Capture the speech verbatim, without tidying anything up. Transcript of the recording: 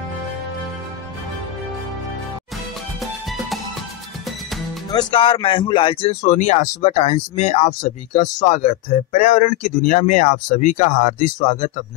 नमस्कार, मैं हूं लालचंद सोनी। आज सुबह टाइम्स में आप सभी का स्वागत है। पर्यावरण की दुनिया में आप सभी का हार्दिक स्वागत।